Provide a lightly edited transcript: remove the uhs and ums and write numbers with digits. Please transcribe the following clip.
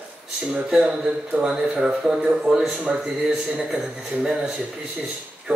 Σημειωτέον, δεν το ανέφερα αυτό, ότι όλες οι μαρτυρίες είναι κατατεθειμένες επίσης.